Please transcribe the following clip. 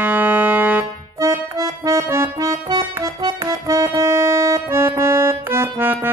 (no speech)